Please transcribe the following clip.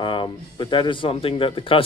But that is something that the